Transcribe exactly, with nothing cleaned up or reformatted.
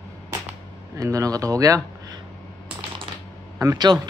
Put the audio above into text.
इन दोनों का तो हो गया। हम बच्चों।